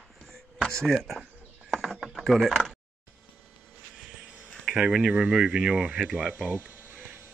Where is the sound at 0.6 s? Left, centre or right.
Centre.